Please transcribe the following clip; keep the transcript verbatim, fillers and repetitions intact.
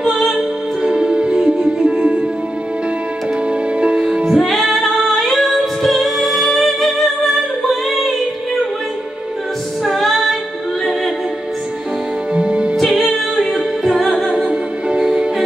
To me. Then I am still and wait here in the silence until you come.